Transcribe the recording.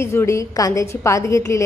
जुडी कांद्याची पात घेतलेली.